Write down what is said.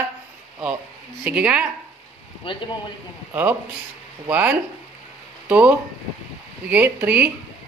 Oh, sige nga. Ulitin mo, ulitin mo. Oops. 1, 2, sige, 3.